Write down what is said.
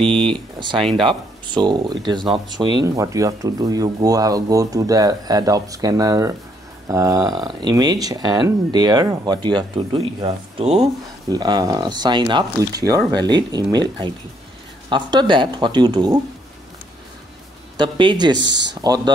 Signed up, so it is not showing. What you have to do, you go to the Adobe Scanner image, and there what you have to do, you have to sign up with your valid email ID. After that, what you do, the pages or the